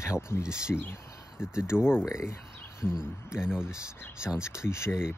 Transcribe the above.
Helped me to see that the doorway, I know this sounds cliche.